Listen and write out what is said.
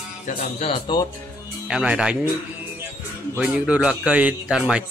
Chất âm rất là tốt. Em này đánh với những đôi loa cây Đan Mạch.